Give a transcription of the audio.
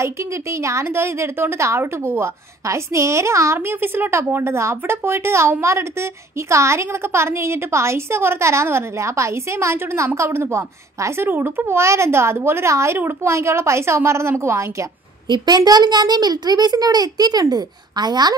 ബൈക്കും കിട്ടി. ഞാനെന്തായാലും ഇതെടുത്തോണ്ട് താഴോട്ട് പോവുക. ഗൈസ് നേരെ ആർമി ഓഫീസിലോട്ടാണ് പോകേണ്ടത്. അവിടെ പോയിട്ട് അവന്മാരെടുത്ത് ഈ കാര്യങ്ങളൊക്കെ പറഞ്ഞു കഴിഞ്ഞിട്ട് പൈസ കുറേ തരാമെന്ന് പറഞ്ഞില്ലേ, ആ പൈസയും വാങ്ങിച്ചോണ്ട് നമുക്ക് അവിടുന്ന് പോകാം. ഗൈസ് ഒരു ഉടുപ്പ് പോയാലെന്തോ, അതുപോലെ ഒരു 1000 ഉടുപ്പ് വാങ്ങിക്കാനുള്ള പൈസ അവന്മാരുടെ നമുക്ക് വാങ്ങിക്കാം. ഇപ്പം എന്തായാലും ഞാൻ മിലിറ്ററി ബേസിന്റെ അവിടെ എത്തിയിട്ടുണ്ട്. അയാൾ